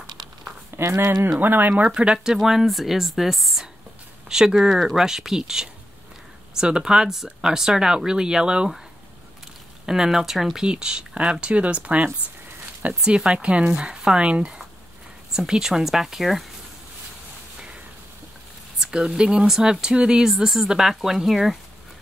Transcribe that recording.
And then one of my more productive ones is this Sugar Rush Peach. So the pods start out really yellow and then they'll turn peach. I have two of those plants. Let's see if I can find some peach ones back here. Let's go digging. So I have two of these. This is the back one here.